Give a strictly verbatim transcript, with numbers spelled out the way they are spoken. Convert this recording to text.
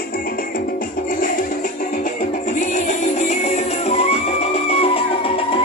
Me and you.